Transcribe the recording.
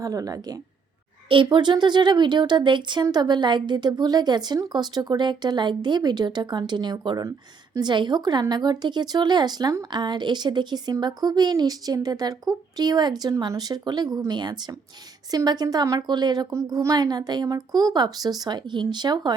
ভালো লাগে। এই পর্যন্ত যারা ভিডিওটা দেখছেন তবে লাইক দিতে ভুলে গেছেন, কষ্ট করে একটা লাইক দিয়ে ভিডিওটা কন্টিনিউ করুন। যাই হোক, রান্নাঘর থেকে চলে আসলাম আর এসে দেখি সিম্বা খুবই নিশ্চিন্তে তার খুব প্রিয় একজন মানুষের কোলে ঘুমিয়ে আছে। সিম্বা কিন্তু আমার কোলে এরকম ঘুমায় না, তাই আমার খুব আফসোস হয়, হিংসাও হয়।